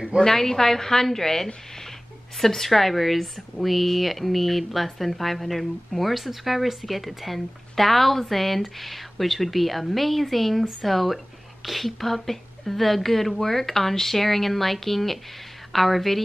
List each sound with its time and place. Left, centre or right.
0.2 s a woman's voice: centre